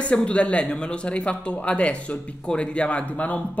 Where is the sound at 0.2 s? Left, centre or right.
Left.